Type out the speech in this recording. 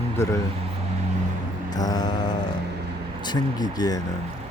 들을 다 챙기기에는.